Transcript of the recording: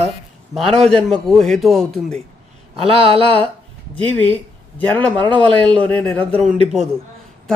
మానవ జన్మకు హేతు అవుతుంది. అలా అలా జీవి జనన మరణ వలయంలోనే నిరంతరం ఉండిపోదు.